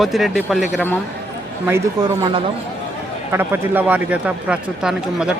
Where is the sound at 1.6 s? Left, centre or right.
Centre.